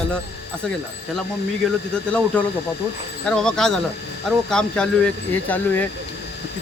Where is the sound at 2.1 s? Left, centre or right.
Centre.